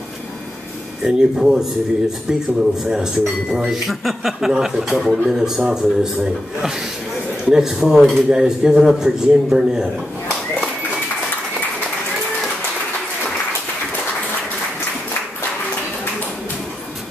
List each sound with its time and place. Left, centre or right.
1.0 s speech: centre
2.8 s speech: centre